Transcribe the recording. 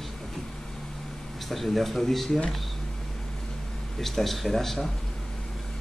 Aquí. Esta es el de Afrodisias. Esta es Gerasa.